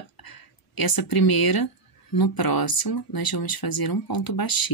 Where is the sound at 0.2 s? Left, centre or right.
Left.